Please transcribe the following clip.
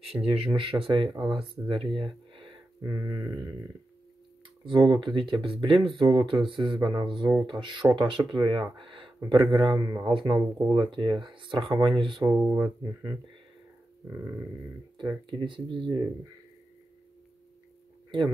Ішінде жұмыс жасай аласыздар, иә. Золото дейді, біз білеміз золото, сіз бағанағы золото шот ашып, иә, 1 грамм алтын алуға болады, иә, страхование жасауға болады. Так, келесі бізде, иә.